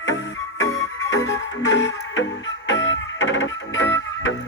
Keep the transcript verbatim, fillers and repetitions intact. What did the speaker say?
(no speech)